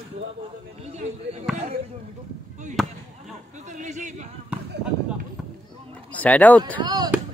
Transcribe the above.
Side out.